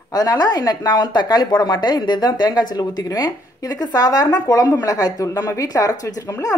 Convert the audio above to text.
அதனால் எனக்கு நான் வந்து தக்காளி போட மாட்டேன். இந்த இதுதான் தேங்காய் சில்லு ஊற்றிக்கிடுவேன். இதுக்கு சாதாரண குழம்பு மிளகாய் தூள் நம்ம வீட்டில் அரைச்சி வச்சுருக்கோம்ல,